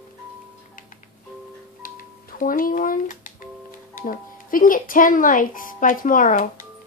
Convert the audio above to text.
21? No. If we can get 10 likes by tomorrow,